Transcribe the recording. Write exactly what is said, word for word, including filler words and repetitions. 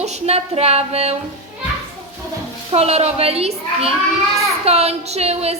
Już na trawę. Kolorowe listki skończyły.